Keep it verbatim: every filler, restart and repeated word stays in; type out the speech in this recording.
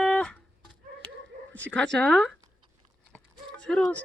같이 가자. 새로운.